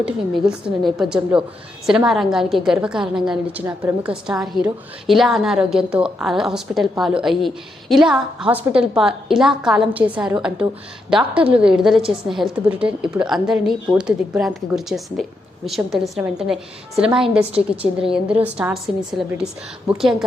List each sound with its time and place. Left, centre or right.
0.0 s a woman's voice: centre